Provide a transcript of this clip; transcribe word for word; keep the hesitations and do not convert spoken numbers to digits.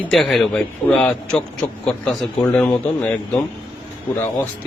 দেখাইলো ভাই, পুরা চকচক করতেছে গোল্ডের মতন, একদম পুরা অস্থির।